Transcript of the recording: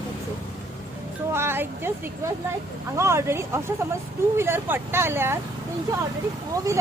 So I just request, like हांगा already असो समज टू व्हिलर पडटा जाल्यार तेंचे already four wheeler.